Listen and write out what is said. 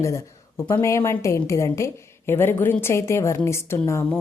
కదా. ఉపమేయం అంటే ఏంటిదంటే ఎవరి గురించి అయితే వర్ణిస్తున్నామో.